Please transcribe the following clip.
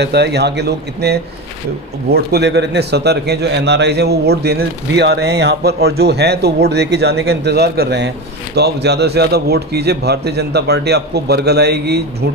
रहता है। यहाँ के लोग इतने वोट को लेकर इतने सतर्क हैं, जो NRIs हैं वो वोट देने भी आ रहे हैं यहाँ पर, और जो हैं तो वोट दे के जाने का इंतज़ार कर रहे हैं। तो आप ज़्यादा से ज़्यादा वोट कीजिए, भारतीय जनता पार्टी आपको बरगलाएगी, झूठ।